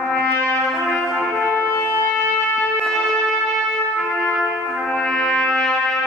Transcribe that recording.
(no speech)